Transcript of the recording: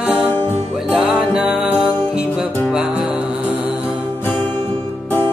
Wala nang iba pa.